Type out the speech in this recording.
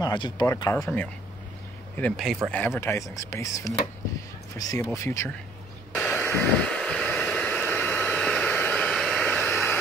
No, I just bought a car from you. You didn't pay for advertising space for the foreseeable future.